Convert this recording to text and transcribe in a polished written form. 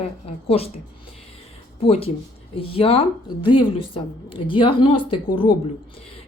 кошти. Потім я дивлюся, діагностику роблю.